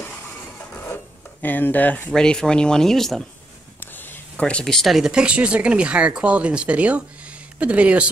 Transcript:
And ready for when you want to use them. Of course, if you study the pictures, they're going to be higher quality in this video, but the video is